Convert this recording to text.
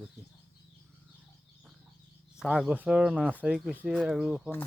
চাহ গছৰ নাৰ্চাৰী কৰিছে আৰু এখন।